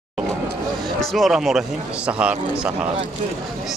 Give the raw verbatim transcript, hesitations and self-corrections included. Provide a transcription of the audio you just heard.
Бисмиллоҳи раҳмони раҳим. Саҳар, саҳар.